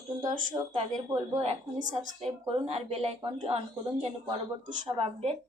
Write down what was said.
নতুন দর্শক তাদের বলবো এখনই সাবস্ক্রাইব করুন আর বেল আইকনটি অন করুন যেন পরবর্তী সব আপডেট।